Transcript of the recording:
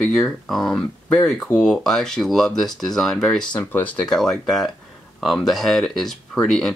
Figure. Very cool. I actually love this design. Very simplistic. I like that. The head is pretty